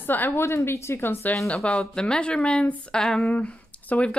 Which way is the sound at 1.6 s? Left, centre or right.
Left.